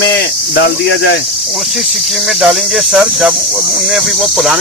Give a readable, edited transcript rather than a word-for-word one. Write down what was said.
में डाल दिया जाए? उसी स्कीम में डालेंगे सर, जब उन्हें भी वो प्लान।